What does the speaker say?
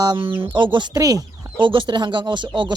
August 3. August 3 hanggang August